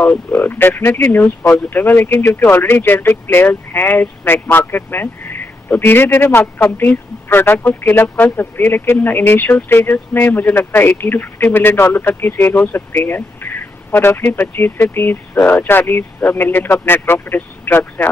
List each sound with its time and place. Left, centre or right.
0.0 s speech: left